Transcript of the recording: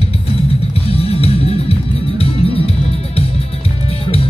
(no speech)